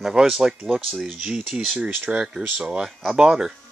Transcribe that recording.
And I've always liked the looks of these GT series tractors, so I bought her.